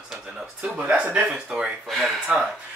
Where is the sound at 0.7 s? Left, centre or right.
Centre.